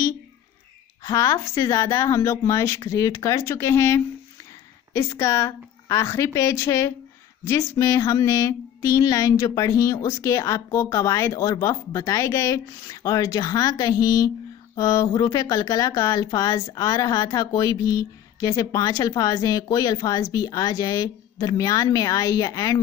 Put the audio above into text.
Half से ज़्यादा हम लोग मश्क रीड कर चुके हैं। इसका आखिरी पेज है जिसमें हमने 3 लाइन जो पढ़ी उसके आपको कवायद और वफ़ बताए गए, और जहाँ कहीं हुरूफ़ कलकला का अल्फाज आ रहा था, कोई भी, जैसे 5 अल्फाज हैं, कोई अल्फाज भी आ जाए, दरमियान में आए या एंड।